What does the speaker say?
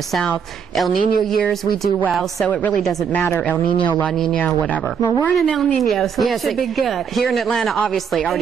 South. El Nino years, we do well, so it really doesn't matter, El Nino, La Nina, whatever. Well, we're in an El Nino, so it should be good. Here in Atlanta, obviously, already.